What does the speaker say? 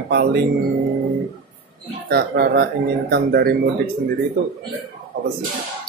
Paling Kak Rara inginkan dari mudik sendiri itu apa sih?